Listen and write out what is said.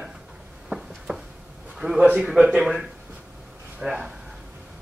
그것이 그것 때문에.